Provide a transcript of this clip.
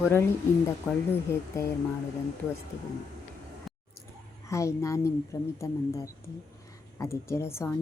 ಹುರಳಿಯಿಂದ ಕೊಳ್ಳು ಹೇಗೆ ತಯಾರು ಮಾಡೋದಂತ ತೋರಿಸ್ತಿದ್ದೀನಿ. ಹಾಯ್, ನಾನು ನಿಮ್ಮ ಪ್ರಮಿತಾ ಮಂದಾರ್ತಿ. ಆದಿತ್ಯರ.